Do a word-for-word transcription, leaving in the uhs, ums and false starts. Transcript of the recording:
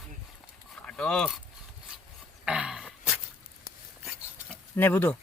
কাটো। নে বুধো।